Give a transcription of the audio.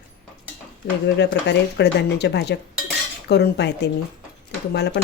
वेगवेगळ्या प्रकारे कडधान्यांच्या भाज्या करून पाहते मी, तर तुम्हाला पण.